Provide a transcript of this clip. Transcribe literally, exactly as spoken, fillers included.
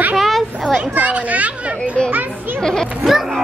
Surprise! I wasn't telling her what we were doing.